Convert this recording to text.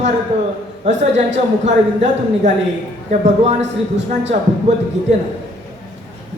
भारत असं ज्यांच्या मुखारविंदातून निघाले त्या भगवान श्रीकृष्णांच्या भगवद्गीतेनं.